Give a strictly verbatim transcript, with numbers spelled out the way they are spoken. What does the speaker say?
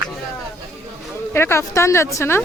এটা কাফতান যাচ্ছে না?